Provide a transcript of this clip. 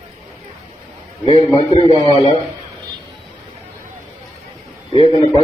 నేను మంత్రిని కావాలా, ఏదైనా.